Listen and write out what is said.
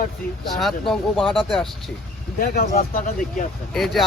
7 নং উবাহাটাতে আসছি। দেখাও রাস্তাটা দেখে আসছেন। এই যে।